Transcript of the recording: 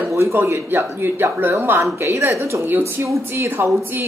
每個月月入2萬幾咧，都仲要超支透支。